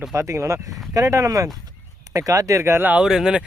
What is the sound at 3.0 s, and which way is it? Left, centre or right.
Speech, centre.